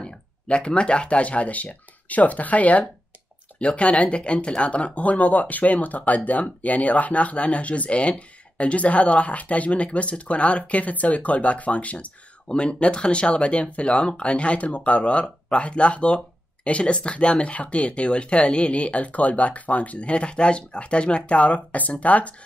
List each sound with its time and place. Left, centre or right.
0.0 s speech: left
12.4 s speech: left